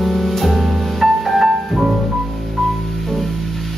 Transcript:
(no speech)